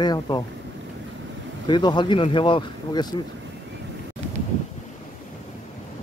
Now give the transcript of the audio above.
또 그래도 확인은 해보겠습니다.